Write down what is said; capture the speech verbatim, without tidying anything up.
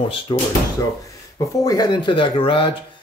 More storage. So before we head into that garage,